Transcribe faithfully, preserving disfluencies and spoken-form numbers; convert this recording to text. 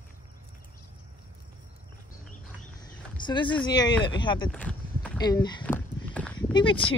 So this is the area that we had the in, I think we two.